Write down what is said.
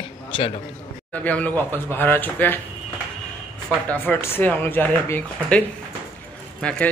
चलो अभी हम लोग वापस बाहर आ चुके हैं, फटाफट से हम लोग जा रहे हैं अभी एक होटल। मैं अकेले।